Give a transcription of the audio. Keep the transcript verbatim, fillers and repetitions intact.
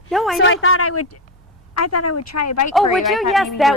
So No, I know. I thought I would, I thought I would try a bite for you. I Oh, would you? Yes, thought maybe you that.